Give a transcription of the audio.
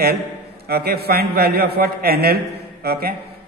L. Okay, find value of what? NL. Okay.